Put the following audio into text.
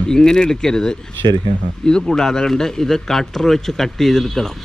ഇങ്ങനെ എടുക്കരുത്. ശരി. ഇത് കൂടാതെ കണ്ട് ഇത് കട്ടർ വെച്ച് കട്ട് ചെയ്തെടുക്കണം.